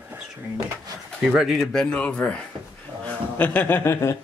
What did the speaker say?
Strange. Be ready to bend over.